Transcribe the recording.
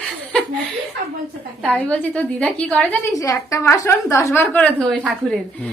তাই বলছি তো দিদা কি করে জানিস, একটা বাসন 10 বার করে ধোয় ঠাকুরের।